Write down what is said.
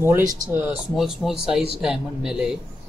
Small small size diamond मिले।